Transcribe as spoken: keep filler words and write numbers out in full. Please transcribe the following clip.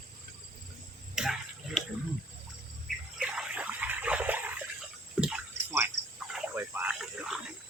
ห่วย ปล่อยฝาสวยว่ะ